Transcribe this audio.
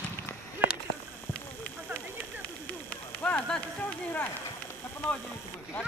Ладно, да, ты все уже не играешь. Я по новой делиться будешь.